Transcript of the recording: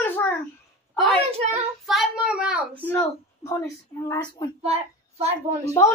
Round. All right. Bonus round. 5 more rounds. No, bonus. And last one. Five bonus.